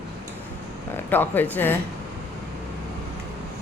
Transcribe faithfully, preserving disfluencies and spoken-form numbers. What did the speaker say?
টক হয়েছে।